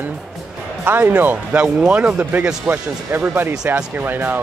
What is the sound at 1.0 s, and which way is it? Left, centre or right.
Speech, centre.